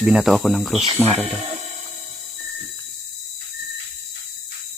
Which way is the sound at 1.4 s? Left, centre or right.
Right.